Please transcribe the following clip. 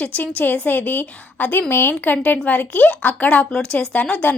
Stitching చేసేది అది main content వరకు అక్కడ అప్లోడ్ చేస్తాను. దాని.